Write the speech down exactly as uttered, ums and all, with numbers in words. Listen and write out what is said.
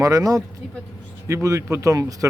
Маринад І петрушечка. І будуть потім.